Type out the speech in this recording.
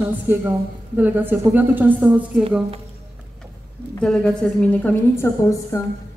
Śląskiego, delegacja Powiatu Częstochowskiego, delegacja Gminy Kamienica Polska.